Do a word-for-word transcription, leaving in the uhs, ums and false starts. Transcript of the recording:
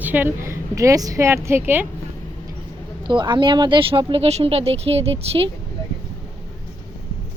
Dress fair থেকে। তো আমি আমাদের সব লোকেশনটা দেখিয়ে দিচ্ছি।